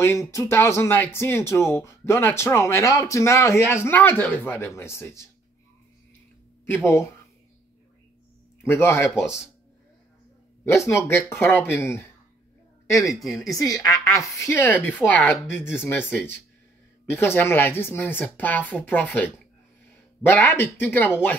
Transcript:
In 2019 to Donald Trump, and up to now, he has not delivered the message. People, may God help us. Let's not get caught up in anything. You see, I fear before I did this message because I'm like, this man is a powerful prophet. But I be thinking about what